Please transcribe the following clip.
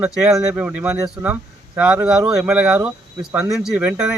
చేయాలని చెప్పి మేము డిమాండ్ చేస్తున్నాం. సారు గారు, ఎమ్మెల్యే గారు మీరు స్పందించి వెంటనే.